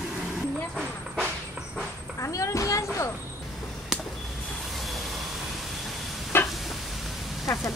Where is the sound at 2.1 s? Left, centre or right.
Left.